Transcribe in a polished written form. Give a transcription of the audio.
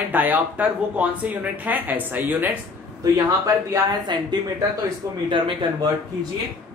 Dioptre, वो कौन से यूनिट है? SI units. तो यहां पर दिया है सेंटीमीटर, तो इसको मीटर में कन्वर्ट कीजिए।